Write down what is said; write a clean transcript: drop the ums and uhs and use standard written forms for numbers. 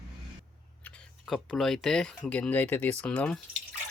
కప్పులో అయితే గింజ అయితే తీసుకుందాం.